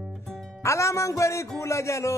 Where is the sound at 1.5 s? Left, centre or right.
Left.